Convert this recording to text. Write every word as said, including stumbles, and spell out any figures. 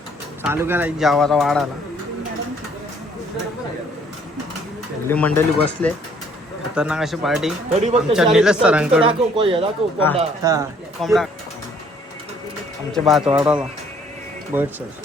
चालू केला जावाचा वाडाला. सगळी मंडळी बसले, खतरनाक अशी पार्टी आमच्या निलेश सरांकडून. हा, हा, कोंबडा आमच्या भात वाडाला बोट सर.